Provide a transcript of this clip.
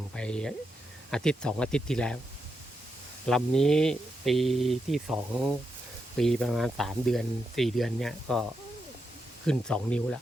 ไป อาทิตย์2อาทิตย์ที่แล้ว ลำนี้ปีที่2ปีประมาณ3 เดือน4 เดือนเนี่ยก็ ขึ้น2 นิ้วแล้ว